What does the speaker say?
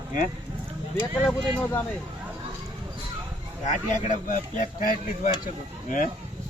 હે? 2 કલાક સુધી નો જામે. ગાડી આગળ પેક થાય એટલી જ વાર છે. હે?